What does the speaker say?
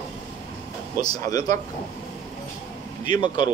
بص حضرتك، دي مكرونه.